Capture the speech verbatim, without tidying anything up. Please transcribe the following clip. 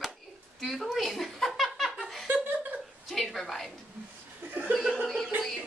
Do the lean. Change my mind. Lean, lean, lean.